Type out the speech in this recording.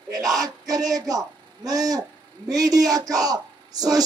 इलाज करेगा। मैं मीडिया का।